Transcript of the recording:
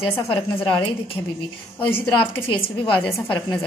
सा फ़र्क नज़र आ रहा है, देखें अभी भी। और इसी तरह आपके फेस पे भी वाज़ेह सा फ़र्क नज़र।